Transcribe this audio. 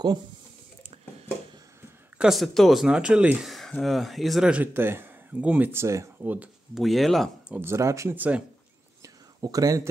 Kad ste to označili, izrežite gumice od bujela, od zračnice, okrenite.